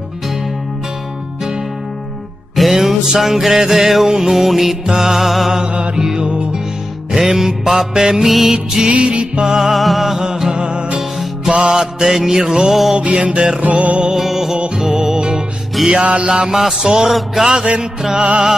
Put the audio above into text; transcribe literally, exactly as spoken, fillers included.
En sangre de un unitario empapé mi chiripá, pa' teñirlo bien de rojo y a la mazorca de entrar.